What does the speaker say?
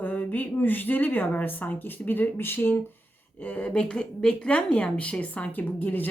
Bir müjdeli bir haber sanki. İşte bir şeyin beklenmeyen bir şey sanki bu gelecek.